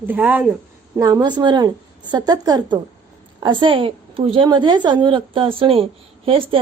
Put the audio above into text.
ध्यान, नामस्मरण सतत करतो. असे पूजेमध्येच अनुरक्त असणे हेच.